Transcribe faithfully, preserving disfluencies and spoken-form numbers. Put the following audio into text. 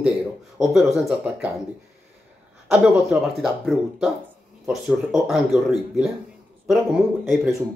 Intero, ovvero senza attaccanti. Abbiamo fatto una partita brutta, forse anche orribile, però comunque hai preso un